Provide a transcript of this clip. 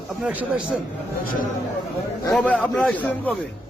আপনারা একসাথে আসছেন কবে? আপনারা আসছিলেন কবে?